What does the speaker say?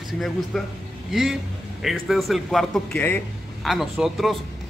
Sí me gusta. Y este es el cuarto que a nosotros.